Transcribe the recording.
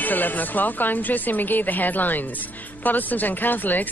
11 o'clock, I'm Tracy McGee, the headlines. Protestant and Catholics.